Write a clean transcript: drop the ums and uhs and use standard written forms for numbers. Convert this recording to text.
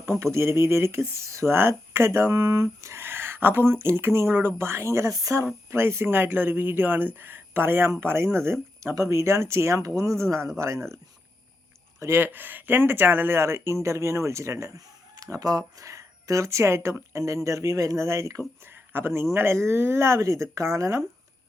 പുതിയൊരു വീഡിയോയിലേക്ക് സ്വാഗതം. അപ്പം എനിക്ക് നിങ്ങളോട് ഭയങ്കര സർപ്രൈസിങ് ആയിട്ടുള്ള ഒരു വീഡിയോ ആണ് പറയുന്നത്. അപ്പം വീഡിയോ ആണ് ചെയ്യാൻ പോകുന്നത് എന്നാണ് പറയുന്നത്. ഒരു രണ്ട് ചാനലുകാർ ഇന്റർവ്യൂവിന് വിളിച്ചിട്ടുണ്ട്. അപ്പോൾ തീർച്ചയായിട്ടും എന്റെ ഇന്റർവ്യൂ വരുന്നതായിരിക്കും. അപ്പം നിങ്ങളെല്ലാവരും ഇത് കാണണം.